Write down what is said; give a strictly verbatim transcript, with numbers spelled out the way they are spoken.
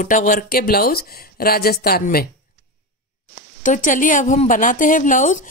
गोटा वर्क के ब्लाउज राजस्थान में। तो चलिए अब हम बनाते हैं ब्लाउज।